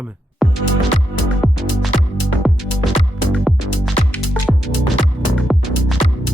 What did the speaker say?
Mi?